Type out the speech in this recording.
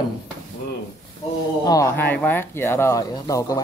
Ồ, hai bác, dạ rồi, đồ của bác.